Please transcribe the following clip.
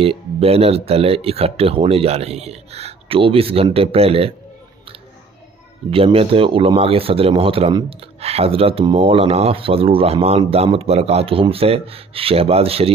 Banner तले इकट्ठे होने जा रहे हैं। 24 घंटे पहले जमीयत उलमा के सदर मोहतरम हज़रत मौलाना फ़ज़लुर रहमान दामत बरकातुहुम से शहबाज शरीफ।